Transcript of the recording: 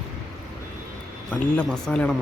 നല്ല മസാലയുടെ.